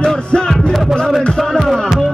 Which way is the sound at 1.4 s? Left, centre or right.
Centre.